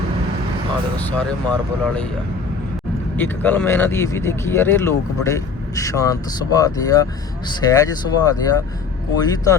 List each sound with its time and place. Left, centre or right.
1.3 s speech: centre
3.2 s speech: centre